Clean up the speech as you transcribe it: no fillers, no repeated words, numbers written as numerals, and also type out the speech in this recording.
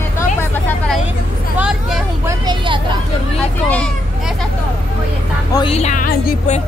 Todo puede pasar para ahí porque es un buen pediatra. Así que eso es todo. Oí la Angie, pues.